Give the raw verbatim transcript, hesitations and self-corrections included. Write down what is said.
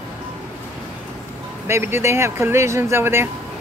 Baby, do they have collisions over there?